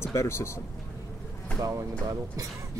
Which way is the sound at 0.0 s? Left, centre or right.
Left.